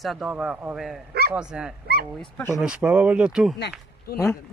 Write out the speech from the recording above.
Sad ove koze u ispašu. Pa ne spava valjda tu? Ne, tu ne.